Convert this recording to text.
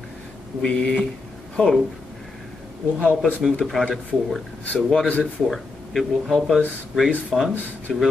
We hope will help us move the project forward. So what is it for? It will help us raise funds to